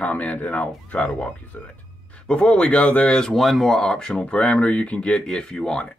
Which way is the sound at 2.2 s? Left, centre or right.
Left.